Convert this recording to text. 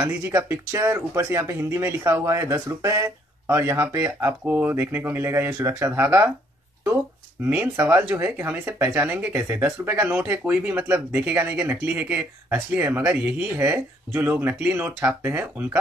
गांधी जी का पिक्चर, ऊपर से यहाँ पे हिंदी में लिखा हुआ है 10 रुपए, और यहाँ पे आपको देखने को मिलेगा ये सुरक्षा धागा। तो मेन सवाल जो है कि हम इसे पहचानेंगे कैसे। 10 रुपए का नोट है, कोई भी मतलब देखेगा नहीं कि नकली है कि असली है, मगर यही है जो लोग नकली नोट छापते हैं उनका।